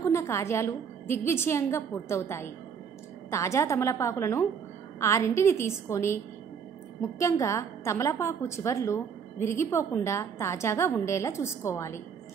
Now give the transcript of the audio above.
అనుకున్న కార్యాలు దిగ్విజయంగా పూర్తవుతాయి. తాజా తమలపాకులను ఆరింటిని తీసుకొని ముఖ్యంగా తమలపాకు చివర్లు విరిగిపోకుండా తాజాగా ఉండేలా చూసుకోవాలి.